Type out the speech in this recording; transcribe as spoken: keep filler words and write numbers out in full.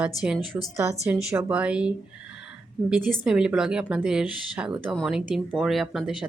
আছেন, সুস্থ আছেন সবাই। বিথিস ফ্যামিলি ব্লগে আপনাদের স্বাগতম। অনেকদিন পরে আপনাদের সাথে।